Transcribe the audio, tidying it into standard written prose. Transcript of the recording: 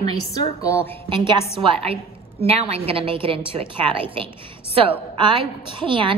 My circle, and guess what? Now I'm gonna make it into a cat, I think. So I can,